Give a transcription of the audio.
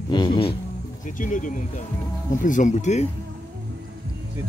C'est une eau de montagne. On peut les embouteiller.